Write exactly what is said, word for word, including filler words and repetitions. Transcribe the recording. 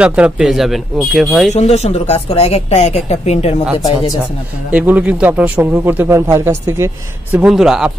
আপনারা পেয়ে যাবেন। ওকে ভাই, সুন্দর সুন্দর কাজ করা, এক একটা এক একটা প্রিন্টের মধ্যে পেয়ে যাবেন আপনারা। এগুলো কিন্তু আপনারা সংগ্রহ করতে পারেন ভাইয়ের কাছ থেকে। বন্ধুরা।